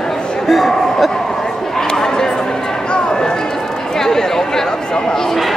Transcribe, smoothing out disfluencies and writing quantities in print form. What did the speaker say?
You had to open it up somehow.